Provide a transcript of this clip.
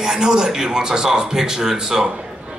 I know that dude once I saw his picture, and so.